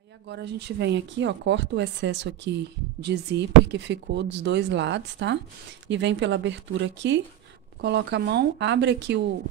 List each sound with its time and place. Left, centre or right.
0.3 s speech: right